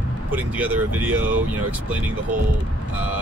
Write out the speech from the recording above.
Putting together a video, you know, explaining the whole